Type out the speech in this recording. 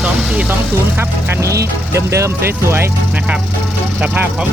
2420 ครับ คันนี้เดิมๆ สวยๆ นะครับ สภาพพร้อม